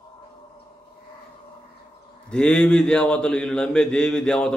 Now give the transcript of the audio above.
దేవి దేవతలు, వీళ్ళు నమ్మే దేవి దేవతలు.